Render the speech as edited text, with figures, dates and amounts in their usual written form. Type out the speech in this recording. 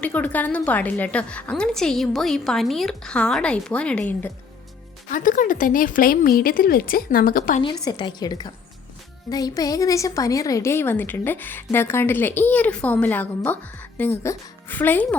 കൊടുക്കാനൊന്നും പാടില്ല കേട്ടോ. അങ്ങനെ ചെയ്യുമ്പോൾ ഈ പനീർ ഹാർഡായി പോകാനിടയുണ്ട്. അതുകൊണ്ട് തന്നെ ഫ്ലെയിം മീഡിയത്തിൽ വെച്ച് നമുക്ക് പനീർ സെറ്റാക്കിയെടുക്കാം. ഇതാ ഇപ്പോൾ ഏകദേശം പനീർ റെഡിയായി വന്നിട്ടുണ്ട്. ഇതാ കണ്ടില്ലേ, ഈ ഒരു ഫോമിലാകുമ്പോൾ നിങ്ങൾക്ക് ഫ്ലെയിം